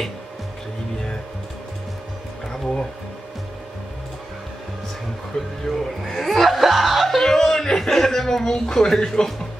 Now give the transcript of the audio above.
Incredibile. Bravo. Sei un coglione. Coglione. Sei proprio un coglione.